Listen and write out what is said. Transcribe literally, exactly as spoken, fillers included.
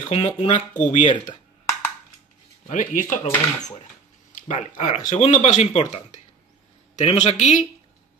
Es como una cubierta, ¿vale? Y esto lo ponemos fuera. Vale, ahora, segundo paso importante. Tenemos aquí